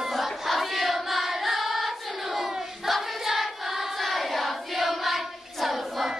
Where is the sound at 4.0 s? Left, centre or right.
Centre.